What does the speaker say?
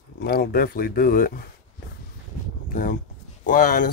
That'll definitely do it. Damn line is.